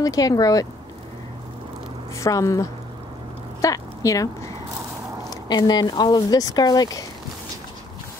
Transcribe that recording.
Can grow it from that, you know. And then all of this garlic.